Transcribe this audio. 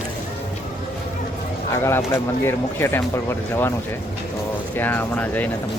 આગળ આપણે મંદિર મુખ્ય ટેમ્પલ પર જવાનું છે, તો ત્યાં હમણાં જઈને તમને.